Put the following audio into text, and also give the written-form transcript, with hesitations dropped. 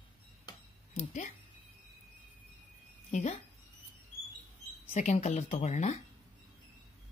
Okay, ಈಗ second colour ತಗೊಳ್ಳೋಣ.